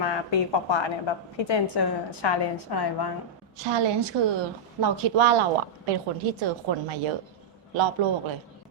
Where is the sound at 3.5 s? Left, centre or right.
Right.